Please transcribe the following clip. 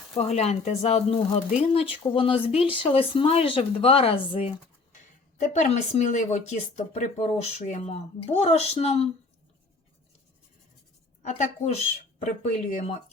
Погляньте, за одну годиночку воно збільшилось майже в 2 рази. Тепер ми сміливо тісто припорошуємо борошном, а також припилюємо.